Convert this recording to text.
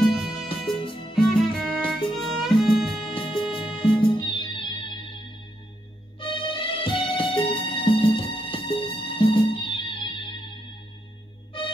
(no speech)